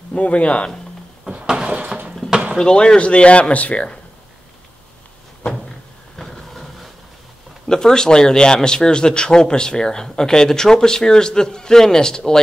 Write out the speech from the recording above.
Moving on. For the layers of the atmosphere. The first layer of the atmosphere is the troposphere. Okay, the troposphere is the thinnest layer.